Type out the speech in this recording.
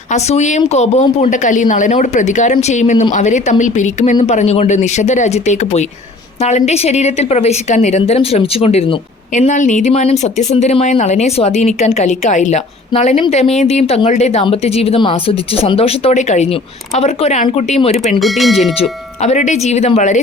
അസൂയയും കോപവും പൂണ്ട കലി നളനോട് പ്രതികാരം ചെയ്യുമെന്നും അവരെ തമ്മിൽ പിരിക്കുമെന്നും പറഞ്ഞുകൊണ്ട് നിഷധ രാജ്യത്തേക്ക് പോയി. നളന്റെ ശരീരത്തിൽ പ്രവേശിക്കാൻ നിരന്തരം ശ്രമിച്ചുകൊണ്ടിരുന്നു. എന്നാൽ നീതിമാനും സത്യസന്ധനുമായ നളനെ സ്വാധീനിക്കാൻ കലിക്കായില്ല. നളനും ദമയന്തിയും തങ്ങളുടെ ദാമ്പത്യ ജീവിതം ആസ്വദിച്ചു സന്തോഷത്തോടെ കഴിഞ്ഞു. അവർക്കൊരാൺകുട്ടിയും ഒരു പെൺകുട്ടിയും ജനിച്ചു. അവരുടെ ജീവിതം വളരെ